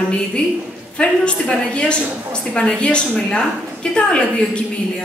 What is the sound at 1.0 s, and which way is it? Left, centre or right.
A woman's voice, centre.